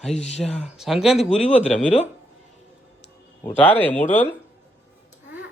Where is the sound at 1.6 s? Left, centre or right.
Left.